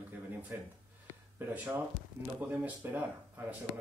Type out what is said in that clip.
Que venim fent. Per això no podem esperar a la segona.